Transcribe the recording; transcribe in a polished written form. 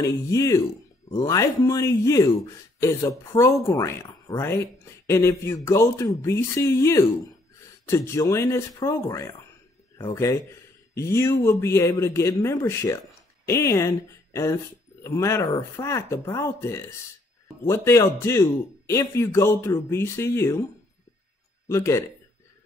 U. LifeMoneyU is a program, right? And if you go through BCU to join this program, okay, you will be able to get membership. And as a matter of fact about this, what they'll do if you go through BCU, look at it.